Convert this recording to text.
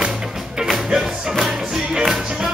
Yes, I plain to see that you